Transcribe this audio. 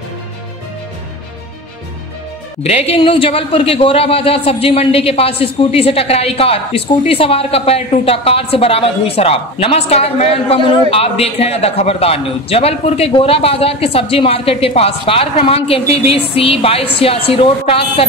Breaking news, Jabalpur के गोरा बाजार सब्जी मंडी के पास स्कूटी से टकराई कार, स्कूटी सवार का पैर टूटा, कार से बरामद हुई शराब। नमस्कार, मैं अनुपम अनूप, आप देख रहे हैं द खबरदार न्यूज। जबलपुर के गोरा बाजार के सब्जी मार्केट के पास कार क्रमांक MP 20 C 2286 road cross कर।